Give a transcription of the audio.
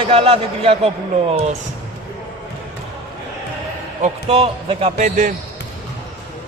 Καλάθι ο Κυριακόπουλος. 8-15.